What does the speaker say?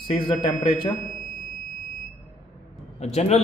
Sees the temperature. A general